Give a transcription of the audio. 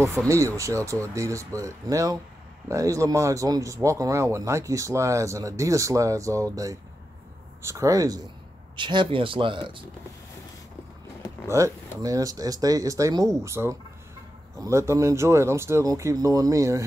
For me, it was shell toe Adidas, but now, man, these little mugs only just walk around with Nike slides and Adidas slides all day. It's crazy. Champion slides. But I mean, it's they move, so I'm gonna let them enjoy it. I'm still gonna keep doing me.